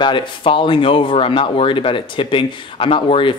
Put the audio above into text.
About it falling over. I'm not worried about it tipping. I'm not worried if